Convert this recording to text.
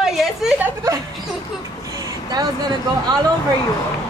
Yes, that was going to go all over you.